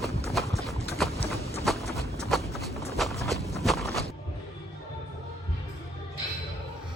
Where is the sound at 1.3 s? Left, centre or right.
Centre.